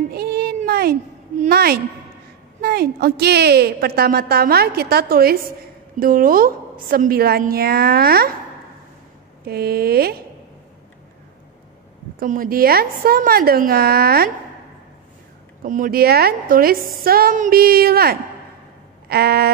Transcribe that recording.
E 9 9 9. Oke, pertama-tama kita tulis dulu 9-nya. Oke. Kemudian sama dengan, kemudian tulis 9.